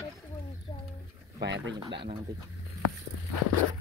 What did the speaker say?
បែរតិចខ្ញុំដាក់ហ្នឹងតិច។